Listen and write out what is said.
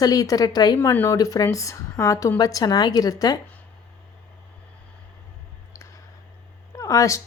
ಈ ಥರ ಟ್ರೈ ಮಾಡಿ ನೋಡಿ ಫ್ರೆಂಡ್ಸ್, ತುಂಬ ಚೆನ್ನಾಗಿರುತ್ತೆ. ಅಷ್ಟು.